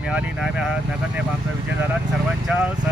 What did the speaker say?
मिळाली नाही मिळाली, नगर नाही, आमचा विजय झाला आणि सर्वांच्या.